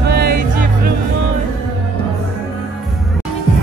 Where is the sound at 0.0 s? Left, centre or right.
Right.